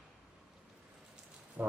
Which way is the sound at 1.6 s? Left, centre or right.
Right.